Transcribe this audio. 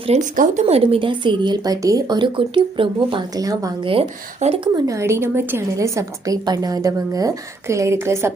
Friends, Gautham Madhumitha serial பற்றி ஒரு குட்டி ப்ரோமோ பார்க்கலாம் வாங்க. அதுக்கு முன்னாடி நம்ம சேனலை சப்ஸ்கிரைப் பண்ணாதவங்க கீழே இருக்கிற